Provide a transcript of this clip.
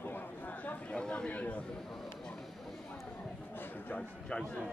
Jason.